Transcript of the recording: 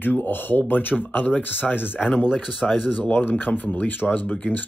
Do a whole bunch of other exercises, animal exercises. A lot of them come from the Lee Strasberg Institute.